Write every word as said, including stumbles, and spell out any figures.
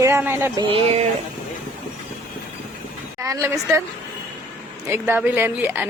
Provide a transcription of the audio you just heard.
भेळ आणायला भेळ. काय आणलं मिस्टर? एक दाबेली आणली आणि.